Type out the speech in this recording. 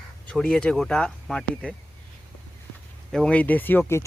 ছড়িয়েছে গোটা মাটিতে। এবং এই দেশীয় কেঁচো।